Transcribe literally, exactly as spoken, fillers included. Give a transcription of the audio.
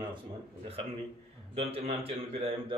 Ousmane, nga xam ni donte maam Thierno Birahim.